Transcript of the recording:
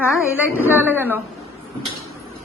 হ্যাঁ, এই লাইটটা জ্বালালে কেন?